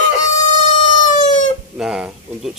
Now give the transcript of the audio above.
Nah, untuk